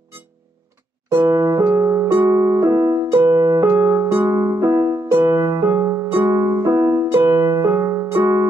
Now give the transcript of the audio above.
(no speech)